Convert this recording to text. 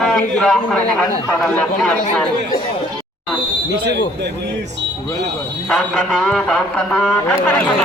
গ্রহণ করে নেবেন প্রধান লেফারি আজকে। দাউদকান্দি, দাউদকান্দি।